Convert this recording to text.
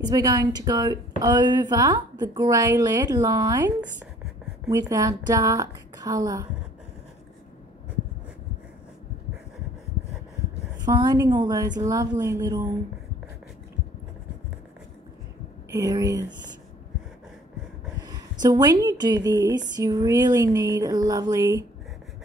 Is we're going to go over the grey lead lines with our dark colour, finding all those lovely little areas. So when you do this, you really need a lovely